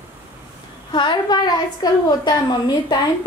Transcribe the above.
हर बार आजकल होता है मम्मी, टाइम।